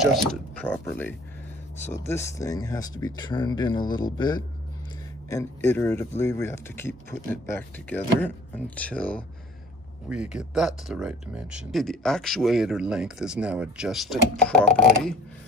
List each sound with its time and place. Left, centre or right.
0.0 s speech: centre